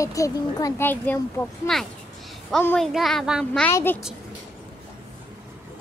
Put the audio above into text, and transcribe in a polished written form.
Aqui a gente consegue ver um pouco mais. Vamos gravar mais aqui.